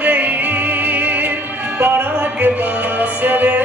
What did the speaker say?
Reír para que pase.